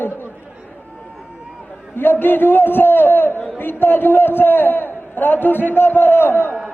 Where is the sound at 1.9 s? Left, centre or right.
Left.